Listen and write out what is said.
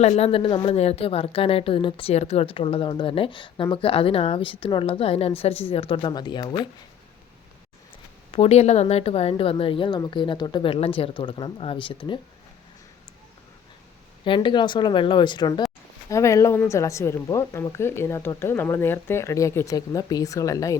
എല്ലാം തന്നെ നമ്മൾ നേരത്തെ വറുക്കാനായിട്ട് ഇതിനകത്ത് ചേർത്ത് കൊടുത്തിട്ടുള്ളത് കൊണ്ട് തന്നെ നമുക്ക് അതിനാവശ്യത്തിനുള്ളത് അതിനനുസരിച്ച് ചേർത്ത് കൊടുത്താൽ മതിയാവുമേ. പൊടിയെല്ലാം നന്നായിട്ട് വഴണ്ട് വന്നു കഴിഞ്ഞാൽ നമുക്ക് ഇതിനകത്തോട്ട് വെള്ളം ചേർത്ത് കൊടുക്കണം ആവശ്യത്തിന്. 2 ഗ്ലാസോളം വെള്ളം ഒഴിച്ചിട്ടുണ്ട്. ആ വെള്ളം ഒന്ന് തിളച്ച് വരുമ്പോൾ നമുക്ക് ഇതിനകത്തോട്ട് നമ്മൾ നേരത്തെ റെഡിയാക്കി വെച്ചേക്കുന്ന പീസുകളെല്ലാം.